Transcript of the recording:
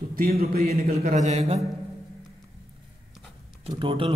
तो 3 रुपये ये निकल कर आ जाएगा। तो टोटल।